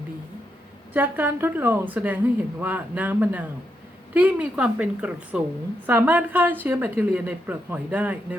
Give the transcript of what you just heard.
ดี จากการทดลองแสดงให้เห็นว่าน้ำมะนาว ที่มีความเป็นกรดสูง สามารถฆ่าเชื้อแบคทีเรียในเปลือกหอยได้ใน